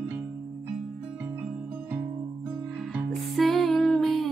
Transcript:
Sing me.